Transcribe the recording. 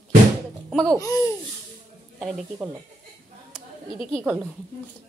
ওমা গো, তাহলে এটা কি করলো? এটা কি করলো?